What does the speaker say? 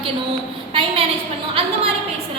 படிக்கணும், time manage பண்ணணும், அந்த மாதிரி பேசுகிற.